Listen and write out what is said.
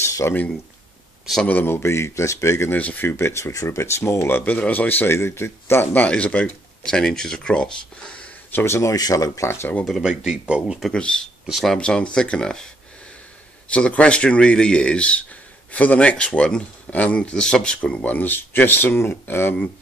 I mean, some of them will be this big and there's a few bits which are a bit smaller, but as I say, that is about 10 inches across. So it's a nice shallow platter. I won't be able to make deep bowls because the slabs aren't thick enough. So the question really is, for the next one and the subsequent ones, just some